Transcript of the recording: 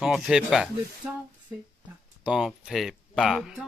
T'en fais pas. Ne t'en fais pas. T'en fais pas.